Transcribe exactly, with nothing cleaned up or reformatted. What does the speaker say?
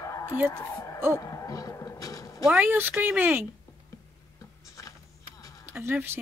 You have to, oh. Why are you screaming? I've never seen.